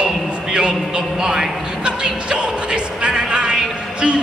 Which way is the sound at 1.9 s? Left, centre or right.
Right.